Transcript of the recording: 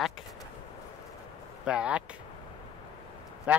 Back. Back.